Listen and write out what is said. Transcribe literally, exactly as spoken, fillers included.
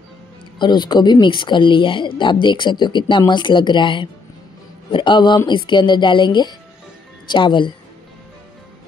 और उसको भी मिक्स कर लिया है। तो आप देख सकते हो कितना मस्त लग रहा है। और अब हम इसके अंदर डालेंगे चावल।